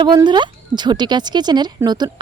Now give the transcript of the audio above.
বন্ধুরা, ঝটিকাস কিচেনের নতুন।